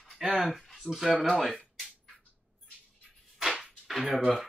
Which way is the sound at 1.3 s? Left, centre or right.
Centre.